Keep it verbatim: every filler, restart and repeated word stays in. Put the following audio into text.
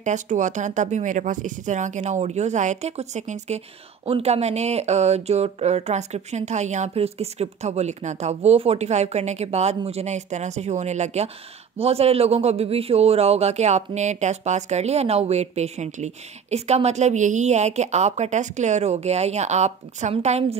Test हुआ था ना, तभी मेरे पास इसी तरह के ना ऑडियोज़ आए थे कुछ सेकंड्स के, उनका मैंने जो ट्रांसक्रिप्शन था या फिर उसकी स्क्रिप्ट था वो लिखना था। वो फोर्टी फाइव करने के बाद मुझे ना इस तरह से शो होने लग गया। बहुत सारे लोगों को अभी भी शो हो रहा होगा कि आपने टेस्ट पास कर लिया, now wait patiently. इसका मतलब यही है कि आपका टेस्ट क्लियर हो गया, या आप समटाइम्स।